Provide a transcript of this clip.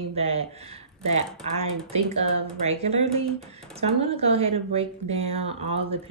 That I think of regularly. So I'm going to go ahead and break down all the